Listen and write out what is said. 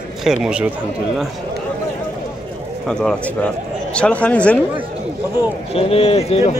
خير موجود الحمد لله. هادو راه تباع. شحال خالي زينو؟ زينو.